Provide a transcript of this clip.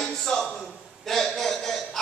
Something that.